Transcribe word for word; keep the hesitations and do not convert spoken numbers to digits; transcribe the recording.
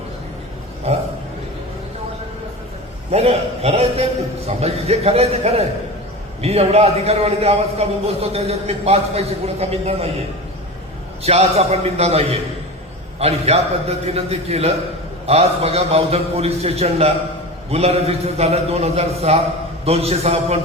हा? नाही नाही खरं आहे ते. संभाजी, जे खरं आहे ते खरं आहे. मी एवढा अधिकारवाणीने आवाज काढून बोलतो, त्याच्यात मी पाच पैसे कुणाचा मिंदा नाहीये, चहाचा पण मिंदा नाहीये. आणि ह्या पद्धतीनं ते केलं. आज बघा, बावधन पोलीस स्टेशनला गुन्हा रजिस्टर झाला दोन हजार सहा दोनशे सहा पॉईंट.